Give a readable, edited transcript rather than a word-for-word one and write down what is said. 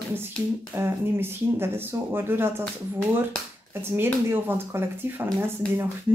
Misschien, niet misschien, dat is zo, waardoor dat voor het merendeel van het collectief, van de mensen die nog